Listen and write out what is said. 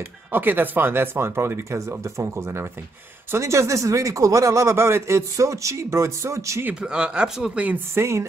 Okay, that's fine, that's fine. Probably because of the phone calls and everything. So ninjas, this is really cool. What I love about it, it's so cheap, bro. It's so cheap. Absolutely insane.